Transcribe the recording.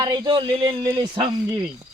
રહી તો લીલી ને લીલી સમજીવી.